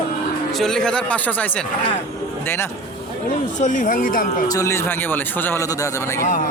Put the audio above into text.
40,500 চাইছেন, দেয় না? 40 ভাঙ্গি দাম। 40 ভাঙে বলে, সোজা হলে তো দেওয়া যাবে নাকি?